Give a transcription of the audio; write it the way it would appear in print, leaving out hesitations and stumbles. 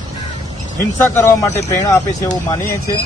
હિંસા કરવા માટે પ્રેરણા આપે છે એવું માનીએ છીએ.